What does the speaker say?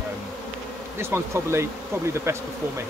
This one's probably the best performer.